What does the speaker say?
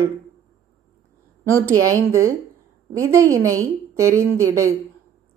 105. விதையினை தெரிந்திடு.